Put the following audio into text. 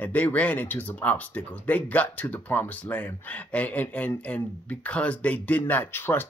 And they ran into some obstacles. They got to the promised land. And because they did not trust